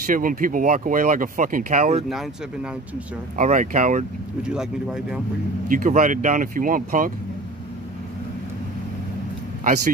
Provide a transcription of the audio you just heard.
Shit when people walk away like a fucking coward. It's 9792, sir. All right, coward. Would you like me to write it down for you? You could write it down if you want, punk. I see.